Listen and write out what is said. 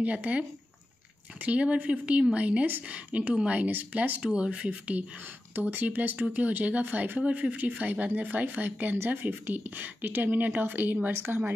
जाता है 3 over 50 minus into minus plus 2 over 50, तो 3 प्लस 2 क्या हो जाएगा 5 over 50, 5 1 5, 5 10 50। Determinant of A inverse का हमारे।